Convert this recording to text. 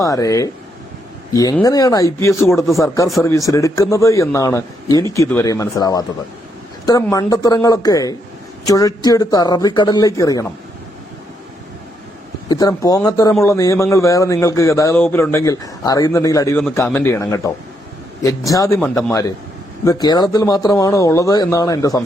എങ്ങനെയാണ് IPS കൊടുത്ത് സർക്കാർ സർവീസിൽ എടുക്കുന്നത് എന്നാണ് എനിക്കിതുവരെ മനസ്സിലാവാത്തത്. ഇത്തരം മണ്ടത്തരങ്ങളൊക്കെ ചുഴറ്റിയെടുത്ത് അറബിക്കടലിലേക്ക് എറിയണം. ഇത്തരം പോങ്ങത്തരമുള്ള നിയമങ്ങൾ വേറെ നിങ്ങൾക്ക് ഗതാഗത വകുപ്പിലുണ്ടെങ്കിൽ, അറിയുന്നുണ്ടെങ്കിൽ അടിയിലൊന്ന് കമന്റ് ചെയ്യണം കേട്ടോ. എജ്ജാതി മണ്ടന്മാര്. ഇത് കേരളത്തിൽ മാത്രമാണോ ഉള്ളത് എന്നാണ് എന്റെ സംശയം.